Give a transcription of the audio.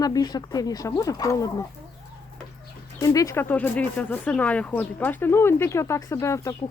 Більш активніша, може, холодно. Індичка теж, дивіться, засинає, ходить. Бачите, ну індики отак себе в таку.